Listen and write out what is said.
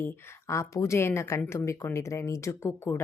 ಆ ಪೂಜೆಯನ್ನು ಕಣ್ತುಂಬಿಕೊಂಡಿದ್ರೆ ನಿಜಕ್ಕೂ ಕೂಡ.